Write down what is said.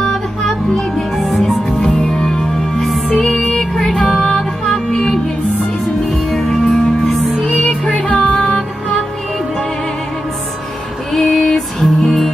Happiness is near. The secret of happiness is near. The secret of happiness is here.